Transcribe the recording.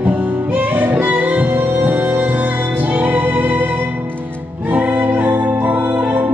있는지 내가.